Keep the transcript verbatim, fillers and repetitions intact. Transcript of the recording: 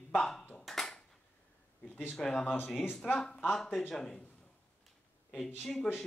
Batto il disco nella mano sinistra, atteggiamento e cinque.